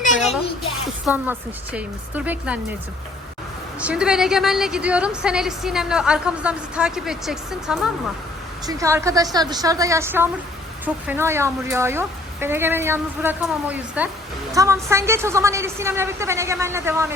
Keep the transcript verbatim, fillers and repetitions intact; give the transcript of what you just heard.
Koyalım. Islanmasın çiçeğimiz. Dur bekle anneciğim. Şimdi ben Egemen'le gidiyorum. Sen Elif Sinem'le arkamızdan bizi takip edeceksin, tamam mı? Çünkü arkadaşlar dışarıda yaş yağmur, çok fena yağmur yağıyor. Ben Egemen'i yalnız bırakamam o yüzden. Tamam, sen geç o zaman Elif Sinem'le birlikte, ben Egemen'le devam edeyim.